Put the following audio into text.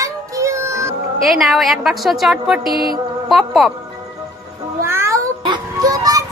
এই নাও এক বাক্স চটপটি, pop pop. Wow, এত।